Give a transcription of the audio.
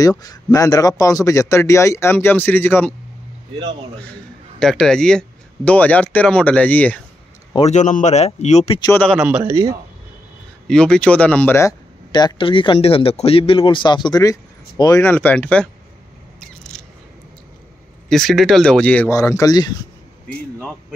महिंद्रा का 575 DI MKM series का tractor है जी ये। 2013 मॉडल है जी ये। और जो नंबर है UP 14 का नंबर है जी, UP 14 number है। ट्रैक्टर की कंडीशन देखो जी, बिल्कुल साफ सुथरी, ओरिजिनल पेंट पे। इसकी डिटेल दो जी एक बार अंकल जी। 3 लाख।